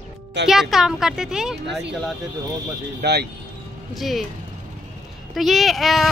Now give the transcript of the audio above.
क्या काम करते थे? डाई चलाते थे, हो मशीन डाई। जी। तो ये।